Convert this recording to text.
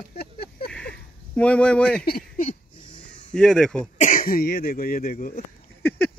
मोए मोए मोए, ये देखो ये देखो ये देखो।